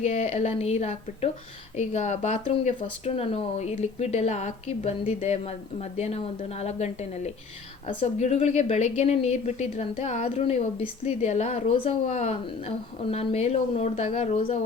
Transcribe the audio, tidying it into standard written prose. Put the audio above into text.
ಎಲ್ಲ ನೀರು ಹಾಕ್ಬಿಟ್ಟು ಈಗ ಬಾತ್ರೂಮ್ಗೆ ಫಸ್ಟು ನಾನು ಈ ಲಿಕ್ವಿಡ್ ಎಲ್ಲ ಹಾಕಿ ಬಂದಿದ್ದೆ ಮಧ್ಯಾಹ್ನ ಒಂದು 4 ಗಂಟೆಯಲ್ಲಿ. ಸೊ ಗಿಡಗಳಿಗೆ ಬೆಳಗ್ಗೆನೇ ನೀರು ಬಿಟ್ಟಿದ್ರಂತೆ, ಆದ್ರೂ ಇವಾಗ ಬಿಸಿಲಿದೆಯಲ್ಲ, ರೋಸಾ ಹೂವು ನಾನು ಮೇಲೆ ಹೋಗಿ ನೋಡಿದಾಗ ರೋಸಾ.